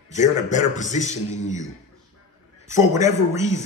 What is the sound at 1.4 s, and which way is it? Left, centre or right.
Speech, centre.